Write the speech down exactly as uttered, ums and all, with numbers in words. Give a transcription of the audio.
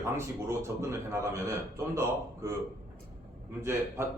방식으로 접근을 해나가면은 좀 더 그 문제.